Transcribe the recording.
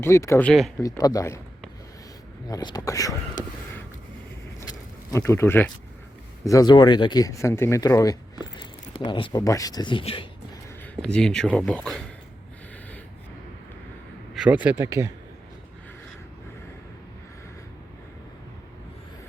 Плитка вже відпадає. Зараз покажу. Отут уже зазори такі сантиметрові. Зараз побачите з іншого боку. Що це таке?